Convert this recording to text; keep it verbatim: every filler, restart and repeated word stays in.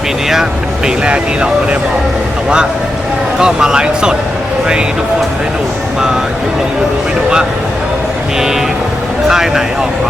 ปีนี้เป็นปีแรกที่เราไม่ได้มาออกบูธแต่ว่า ก็มาไลฟ์สดให้ทุกคนได้ดูมายุลงยูทูบให้ดูว่า มีค่ายไหนออกมา